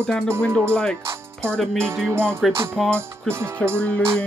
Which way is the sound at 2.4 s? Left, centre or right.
Centre.